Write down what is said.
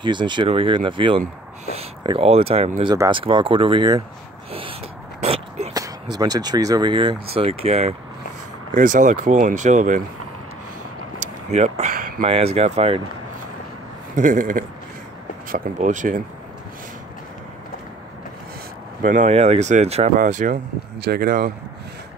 And shit over here in the field. Like all the time. There's a basketball court over here. There's a bunch of trees over here. It's like, yeah. It was hella cool and chill, but yep, my ass got fired. Fucking bullshit. But no, yeah, like I said, trap house, yo. Check it out.